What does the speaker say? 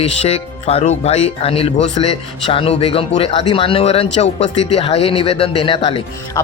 शेख, फारुख भाई, अनिल भोसले, शानू बेगमपुरे आदी मान्यवरांच्या उपस्थितीत हे निवेदन देण्यात आले.